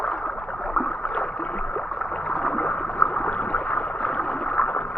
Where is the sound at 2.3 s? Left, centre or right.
Centre.